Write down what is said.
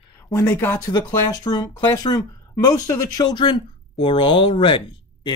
When they got to the classroom, most of the children were already